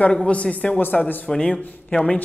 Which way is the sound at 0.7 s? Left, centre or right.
Left.